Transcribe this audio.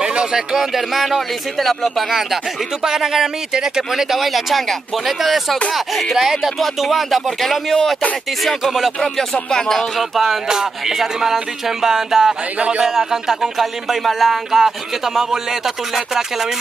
Me los esconde, hermano, le hiciste la propaganda. Y tú para ganar a mí tienes que ponerte a bailar changa, ponete a desahogar, traete tú a tu banda, porque lo mío está en extinción como los propios Osos Panda. Como Oso Panda, esa rima la han dicho en banda. Mejor ve a cantar con Kalimba y Malanga, que está más boleta tu letra que la misma.